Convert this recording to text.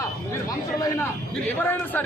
మీరు మంత్రులైనా, మీరు ఎవరైనా సరే.